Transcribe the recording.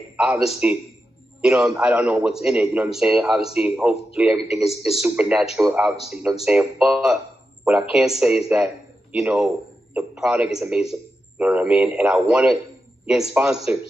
Obviously, you know, I don't know what's in it, you know what I'm saying? Obviously, hopefully everything is supernatural, obviously, you know what I'm saying? But what I can say is that, you know, the product is amazing, you know what I mean? And I want to get sponsored.